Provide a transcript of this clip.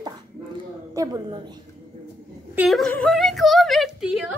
Table mummy, table mummy को बैठती हो।